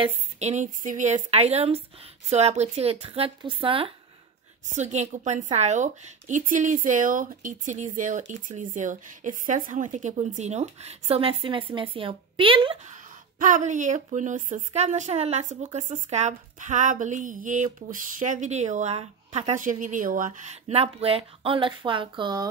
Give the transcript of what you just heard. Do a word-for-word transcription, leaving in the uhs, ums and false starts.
Any C V S items. So, ap retire trant pousan si w gen koupon sa yo. Itilize yo, itilize yo, itilize yo. E sèl sa mwen te gen pou m di nou. So, mèsi, mèsi, mèsi anpil. Pa bliye pou nou subscribe nan channel la si w poko subscribe. Pa bliye pou share videyo a, pataje videyo a. N ap wè yon lòt fwa ankò.